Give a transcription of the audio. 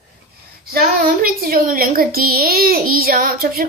다음은 프리티존 랭크 D 2점 접시.